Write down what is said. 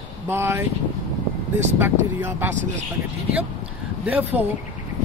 by this bacteria, Bacillus megaterium. Therefore,